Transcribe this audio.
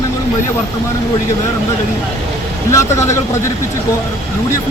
വലിയ വർത്തമാനങ്ങളും ഒഴികെ വേറെ എന്താ കഴിയും? ഇല്ലാത്ത കഥകൾ പ്രചരിപ്പിച്ച് UDF.